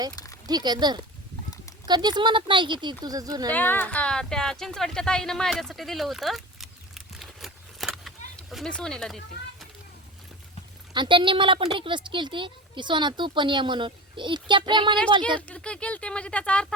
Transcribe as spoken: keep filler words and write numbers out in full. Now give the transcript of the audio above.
ठीक आहे, धर. कधीच म्हणत नाही की ती तुझं जुनं नवं. त्या अं, त्या चिंचवाडीच्या ताईनं माझ्यासाठी दिलं होतं, पण मी सोनीला देते. आणि त्यांनी मला पण रिक्वेस्ट केली की सोना तू पण ये म्हणून. इतक्या प्रेमाने बोलतात. केलते म्हणजे त्याचा अर्थ.